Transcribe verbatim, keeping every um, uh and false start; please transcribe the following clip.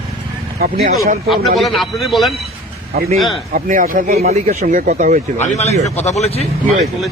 কি বলবো? আপনি আসার পর আপনি বলেন, আপনি বলেন। হ্যাঁ। আপনি আপনি আসার পর মালিকের সঙ্গে কথা হয়েছিল? আমি মালিকের সাথে কথা বলেছি, মালিক বলেছে।